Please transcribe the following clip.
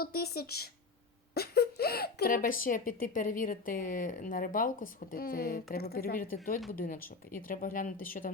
Тисяч. Треба ще піти перевірити, на рибалку сходити. Треба перевірити той будиночок і треба глянути, що там.